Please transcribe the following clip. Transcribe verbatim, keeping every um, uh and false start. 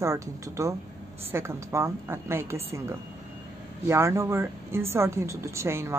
Insert into the second one and make a single. Yarn over, insert into the chain one.